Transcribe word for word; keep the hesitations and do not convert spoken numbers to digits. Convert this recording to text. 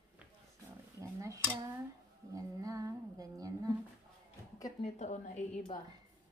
So, yan na siya. Yan na. Ganyan na. Cute nito, oh, naiiba.